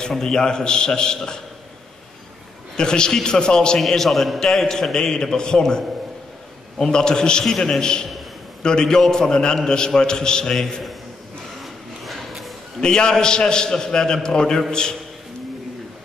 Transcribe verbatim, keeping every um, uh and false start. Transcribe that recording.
Van de jaren zestig. De geschiedvervalsing is al een tijd geleden begonnen, omdat de geschiedenis door de Joop van den Endes wordt geschreven. De jaren zestig werd een product.